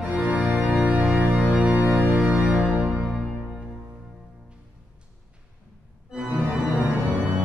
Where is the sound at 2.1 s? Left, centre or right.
Centre.